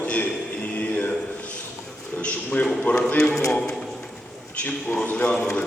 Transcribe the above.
І щоб ми оперативно, чітко розглянули.